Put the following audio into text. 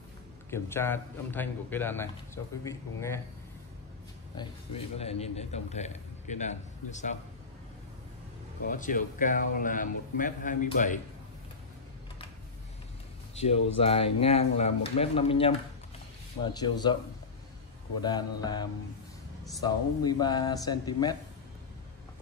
Kiểm tra âm thanh của cây đàn này cho quý vị cùng nghe. Đây, quý vị có thể nhìn thấy tổng thể cây đàn như sau. Có chiều cao là 1m27, chiều dài ngang là 1m55 và chiều rộng của đàn là 63 cm.